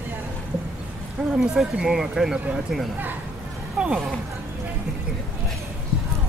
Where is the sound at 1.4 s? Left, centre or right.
Centre.